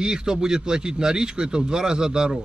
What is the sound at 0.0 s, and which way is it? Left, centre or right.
Speech, centre.